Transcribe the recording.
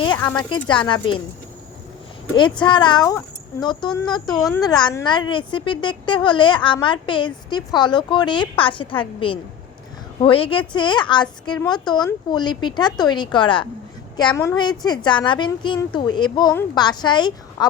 আমাকে জানাবেন। এছাড়াও নতুন নতুন রান্নার রেসিপি দেখতে হলে আমার পেজটি ফলো করে পাশে থাকবেন। হয়ে গেছে আজকের মতন পুলি পিঠা তৈরি করা। কেমন হয়েছে জানাবেন কিন্তু, এবং বাসায়।